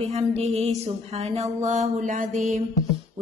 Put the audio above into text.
Bihamdihi subhanallahul azim.